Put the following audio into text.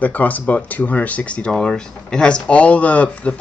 That costs about $260. It has all the